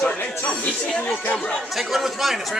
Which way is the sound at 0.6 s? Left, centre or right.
Centre.